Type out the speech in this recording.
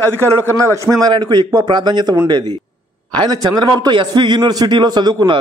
అధికారుల కన్నా లక్ష్మీనారాయణకు ఎక్కువ ప్రాధాన్యత ఉండేది. ఆయన చంద్రబాబుతో ఎస్వి యూనివర్సిటీలో చదువుకున్నారు.